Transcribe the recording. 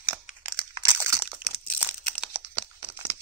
(no speech)